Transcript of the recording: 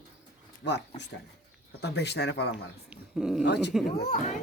Var 3 tane. Hatta 5 tane falan var aslında. Ama çıkmıyor zaten.